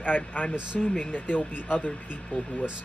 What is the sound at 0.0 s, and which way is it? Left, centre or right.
Speech, left.